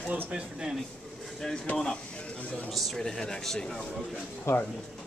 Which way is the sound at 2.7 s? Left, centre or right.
Centre.